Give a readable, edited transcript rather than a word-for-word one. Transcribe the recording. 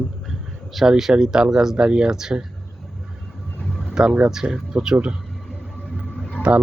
সারি সারি তাল গাছ দাঁড়িয়ে আছে। তাল গাছে প্রচুর তাল।